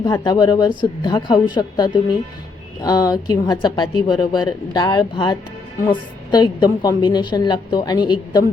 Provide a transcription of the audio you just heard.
भाताबरोबर सुद्धा खाऊ शकता तुम्ही किंवा चपातीबरोबर. डाळ भात मस्त एकदम कॉम्बिनेशन लागतो आणि एकदम.